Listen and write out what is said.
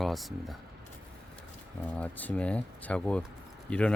돌아왔습니다. 아침에 자고 일어나.